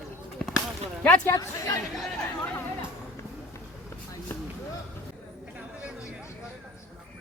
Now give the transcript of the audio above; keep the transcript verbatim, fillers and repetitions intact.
Catch, catch.